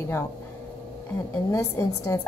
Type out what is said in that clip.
You don't. And in this instance,